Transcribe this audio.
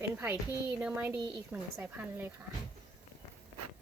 เป็นไผ่ที่เนื้อไม้ดีอีกหนึ่งสายพันธุ์เลยค่ะ